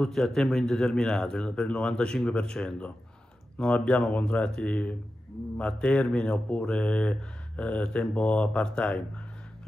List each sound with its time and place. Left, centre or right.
0.0 s speech: centre